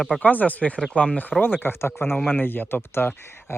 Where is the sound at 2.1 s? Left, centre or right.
Centre.